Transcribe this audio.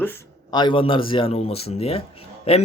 Hayvanlar ziyan olmasın diye. Hem